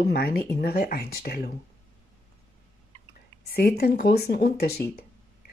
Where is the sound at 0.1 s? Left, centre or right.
Left.